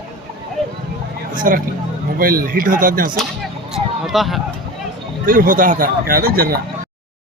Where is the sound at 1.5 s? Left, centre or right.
Right.